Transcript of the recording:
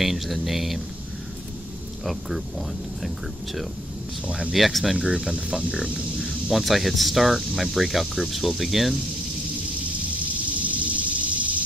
Change the name of group 1 and group 2. So I have the X-Men group and the fun group. Once I hit start, my breakout groups will begin.